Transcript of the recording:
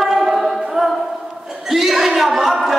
Ii, miniamap.